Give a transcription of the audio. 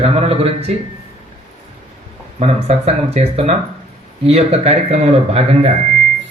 రమణుల గురించి మనం సత్సంగం చేస్తున్నాం. ఈ యొక్క కార్యక్రమంలో భాగంగా.